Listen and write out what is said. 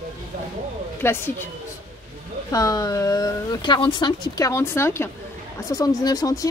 Classique. Enfin, 45, type 45, à 79 centimes.